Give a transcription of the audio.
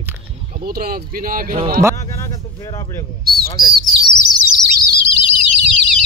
کبوتراں بنا۔